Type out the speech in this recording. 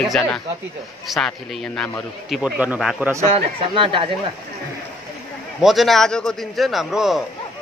एकजना साथीले यहाँ नामहरू टिपोट गर्नुभएको रहेछ। म चाहिँ आजको दिन चाहिँ हाम्रो।